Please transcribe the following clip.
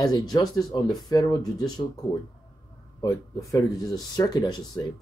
As a justice on the federal judicial court, or the federal judicial circuit, I should say,